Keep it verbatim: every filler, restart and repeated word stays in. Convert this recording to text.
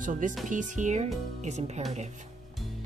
So this piece here is imperative.